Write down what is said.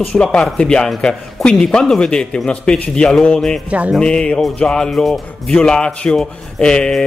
Sulla parte bianca. Quindi quando vedete una specie di alone giallo, nero, giallo, violaceo,